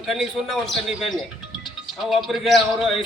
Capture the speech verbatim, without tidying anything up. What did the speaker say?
ಕಣ್ಣಿಗೆ ಸುಣ್ಣ, ಒಂದು ಕಣ್ಣಿಗೆ ಬೆಣ್ಣೆ. ಅವು ಒಬ್ರಿಗೆ ಅವರು.